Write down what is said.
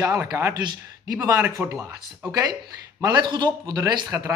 Kaart, dus die bewaar ik voor het laatst. Oké? Maar let goed op, want de rest gaat